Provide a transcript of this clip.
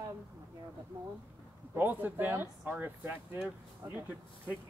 Not yarrow, but mullein? Both of them are effective. Okay. You could take